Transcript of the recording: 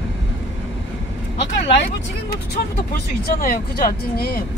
아까 라이브 찍은 것도 처음부터 볼 수 있잖아요. 그죠, 아찌님?